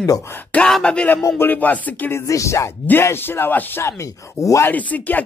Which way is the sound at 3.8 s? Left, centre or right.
Left.